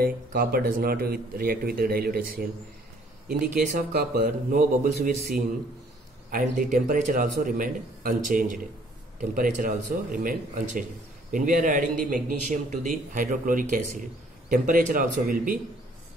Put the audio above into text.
Copper does not react with the dilute HCl. In the case of copper, no bubbles were seen and the temperature also remained unchanged. Temperature also remained unchanged. When we are adding the magnesium to the hydrochloric acid, temperature also will be